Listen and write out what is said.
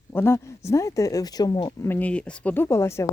Вона, знаєте, в чому мені сподобалася?